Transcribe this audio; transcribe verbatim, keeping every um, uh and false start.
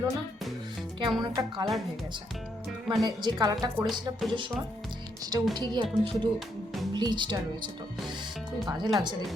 না কেমন একটা কালার হয়ে গেছে, মানে যে কালারটা করেছিলাম পুজোর সময় সেটা উঠে গিয়ে এখন শুধু ব্লিচটা রয়েছে, তো খুবই বাজে লাগছে দেখতে।